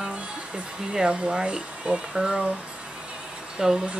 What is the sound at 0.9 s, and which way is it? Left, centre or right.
Speech, right.